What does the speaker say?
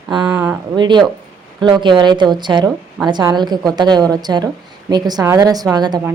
వీడియోలోకి ఎవరైతే వచ్చారో, మన ఛానల్కి కొత్తగా ఎవరు వచ్చారో మీకు సాదర స్వాగతం.